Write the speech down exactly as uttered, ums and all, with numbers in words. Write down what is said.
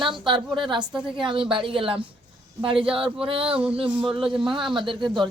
তারপরে রাস্তা থেকে আমি বাড়ি গেলাম। বাড়ি যাওয়ার পরে উনি বললো যে মা, আমাদেরকে দরজা।